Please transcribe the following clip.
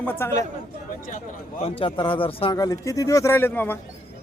किंमत चांगल्या 75,000 सांगाले. किती दिवस राहिलेत मामा?